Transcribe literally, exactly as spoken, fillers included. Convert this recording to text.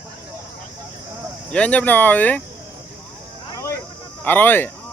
ఏం చెప్పినావా అవి? అరవై.